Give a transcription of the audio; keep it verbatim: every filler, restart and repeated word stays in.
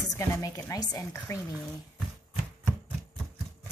This is gonna make it nice and creamy.